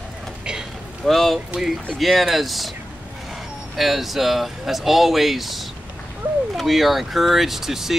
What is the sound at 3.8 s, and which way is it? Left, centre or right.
Speech, centre.